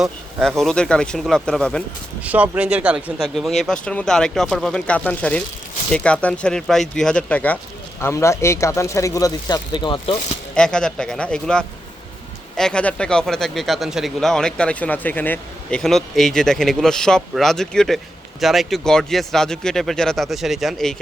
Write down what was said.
হলুদের কালেকশনগুলো আপনারা পাবেন, সব রেঞ্জের কালেকশন থাকবে। এবং এই পাঁচটার মধ্যে আরেকটা অফার পাবেন কাতান শাড়ির। সেই কাতান শাড়ির প্রাইস 2000 টাকা। আমরা এই কাতান শাড়িগুলো দিচ্ছি আপনাদেরকে মাত্র 1000 টাকা না, এগুলো 1000 টাকা অফারে থাকবে কাতান শাড়িগুলো। অনেক কালেকশন আছে এখানে। এখানেও এই যে দেখেন, এগুলো সব রাজকীয়, যারা একটু গর্জিয়াস রাজকীয় টাইপের যারা তাঁতের শাড়ি চান এই।